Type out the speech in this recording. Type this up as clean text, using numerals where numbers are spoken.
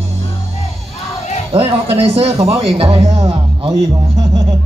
ເອີຍ ອອກາໄນເຊີເຂົາເວົ້າເອງໄດ້. ເອົາແທ້ວ່າ ເອົາອີກວ່າ.